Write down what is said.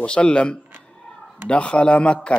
Wasallam dakhala Makkah.